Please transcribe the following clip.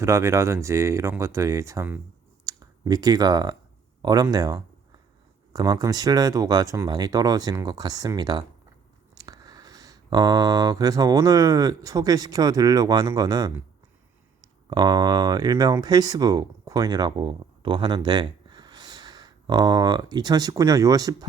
드랍이라든지 이런 것들이 참 믿기가 어렵네요. 그만큼 신뢰도가 좀 많이 떨어지는 것 같습니다. 그래서 오늘 소개시켜 드리려고 하는 거는 일명 페이스북 코인이라고도 하는데 2019년 6월